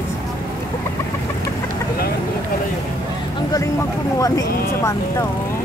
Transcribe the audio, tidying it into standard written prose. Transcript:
Ang galing magkumuha ni Samantha, oh.